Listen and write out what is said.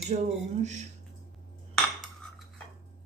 Güzel olmuş.